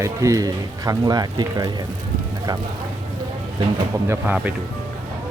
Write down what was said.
ที่ครั้งแรกที่เคยเห็นนะครับ ซึ่งเดี๋ยวผมจะพาไปดู